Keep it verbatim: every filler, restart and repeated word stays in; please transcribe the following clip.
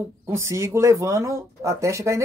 consigo levando até chegar em